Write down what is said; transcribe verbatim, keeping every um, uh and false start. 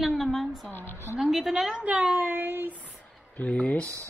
Lang naman. So, hanggang dito na lang, guys. Please.